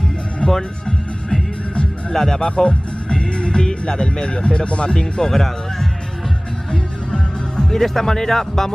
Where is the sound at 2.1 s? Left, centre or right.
Centre.